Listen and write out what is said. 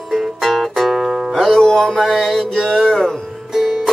I want my angel.